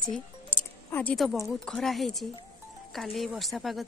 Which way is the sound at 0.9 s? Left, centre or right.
Centre.